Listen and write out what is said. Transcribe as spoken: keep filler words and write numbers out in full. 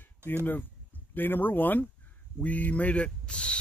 The end of day number one. We made it.